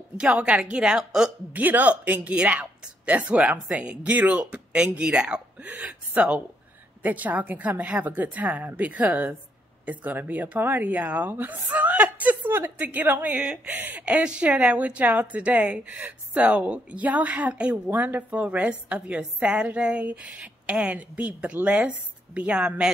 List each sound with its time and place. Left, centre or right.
0.2 s speech: centre
1.5 s speech: right